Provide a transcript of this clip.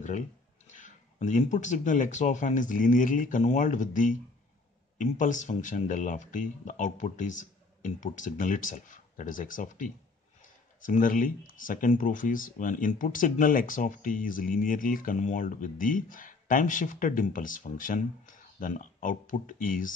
When the input signal x of n is linearly convolved with the impulse function del of t, the output is input signal itself, that is x of t. Similarly, second proof is when input signal x of t is linearly convolved with the time shifted impulse function, then output is